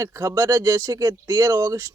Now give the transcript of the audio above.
ખબર જ હશે કે 13 ઓગસ્ટ.